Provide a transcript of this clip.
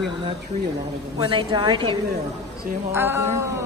On that tree, a lot of them. When they died, you See them all up there?